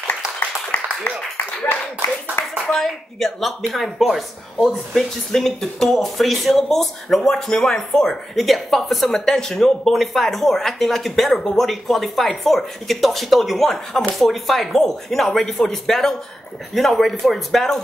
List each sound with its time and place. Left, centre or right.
0.7 s a sound: left
2.4 s speech: left
2.7 s speech: centre